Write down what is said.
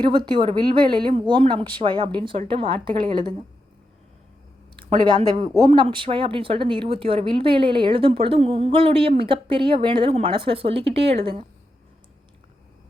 21 வில்வ இலையிலையும் ஓம் நம சிவாயா அப்படின்னு சொல்லிட்டு வார்த்தைகளை எழுதுங்க. உங்களுக்கு அந்த ஓம் நம சிவாயா அப்படின்னு சொல்லிட்டு அந்த 21 வில்வ இலையில எழுதும் பொழுது உங்களுடைய மிகப்பெரிய வேண்டுதல் உங்கள் மனசில் சொல்லிக்கிட்டே எழுதுங்க.